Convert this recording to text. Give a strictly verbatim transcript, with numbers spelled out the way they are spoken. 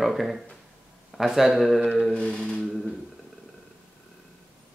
Okay, I said uh,